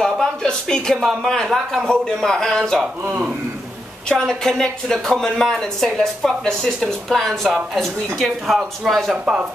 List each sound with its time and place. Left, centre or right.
0.0 s a sound: centre
0.9 s a man's voice: centre
3.0 s a man's voice: right
4.1 s speech: centre
9.2 s speech: centre